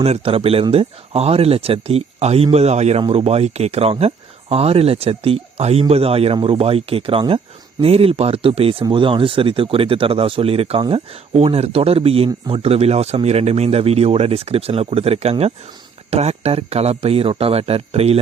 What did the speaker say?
Owner தரப்பிலிருந்து 6,50,000 ரூபாய் கேட்குறாங்க. 6,50,000 ரூபாய் கேட்குறாங்க. நேரில் பார்த்து பேசும்போது அனுசரித்து குறைத்து தரதா சொல்லியிருக்காங்க. ஓனர் தொடர்பு எண் மற்றும் விலாசம் இரண்டுமே இந்த வீடியோவோட டிஸ்கிரிப்ஷனில் கொடுத்துருக்காங்க. டிராக்டர், கலப்பை, ரொட்டாவேட்டர், ட்ரெய்லர்.